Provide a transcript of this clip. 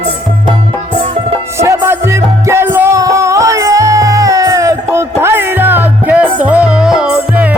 সেবা জীবকে লয়ে কোথায় রাখে ধরে।